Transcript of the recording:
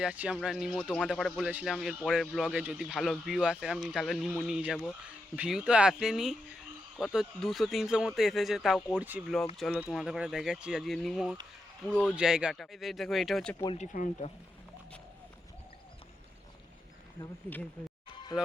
যাচ্ছি আমরা নিমো। তোমাদের ঘরে বলেছিলাম এর পরের ব্লগে যদি ভালো ভিউ আসে আমি তাহলে নিমো নিয়ে যাব। ভিউ তো আসেনি, কত 200-300 মতো এসেছে, তাও করছি ব্লগ। চলো তোমাদের ঘরে দেখাচ্ছি আজকে নিমো পুরো জায়গাটা। এই দেখো, এটা হচ্ছে পোলট্রি ফার্মটা। হ্যালো।